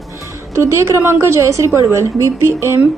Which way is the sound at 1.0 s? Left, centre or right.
Right.